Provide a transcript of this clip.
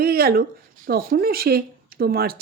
গেল, তখনও সে তোমার।